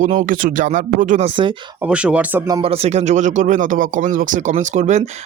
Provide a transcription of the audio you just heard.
কোনো কিছু জানার প্রয়োজন আছে, অবশ্যই হোয়াটসঅ্যাপ নাম্বার আছে, এখানে যোগাযোগ করবেন অথবা কমেন্টস বক্সে কমেন্টস করবেন।